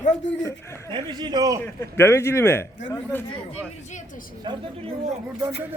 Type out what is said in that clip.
Kaldır git. Demircili o. Demircili mi? Demirci. Demirciye taşındı. Buradan da.